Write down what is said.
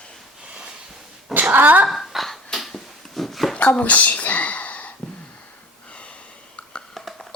자, 가봅시다.